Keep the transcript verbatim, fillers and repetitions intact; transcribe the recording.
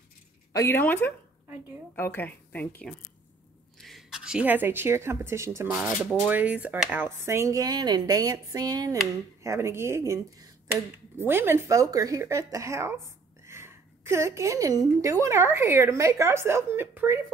Oh, you don't want to? I do. Okay, thank you. She has a cheer competition tomorrow. The boys are out singing and dancing and having a gig, and the women folk are here at the house cooking and doing our hair to make ourselves pretty.